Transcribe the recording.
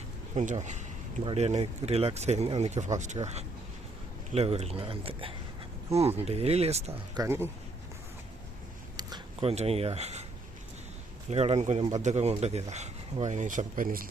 కొంచెం బాడీ అనేది రిలాక్స్ అయింది, అందుకే ఫాస్ట్గా లేవగలిగిన అంతే. డైలీ లేస్తా, కానీ కొంచెం ఇక లేవడానికి కొంచెం బద్ధకంగా ఉంటుంది కదా, 5 నిమిషాలు 10 నిమిషాలు.